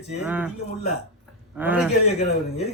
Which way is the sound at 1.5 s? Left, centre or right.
Centre.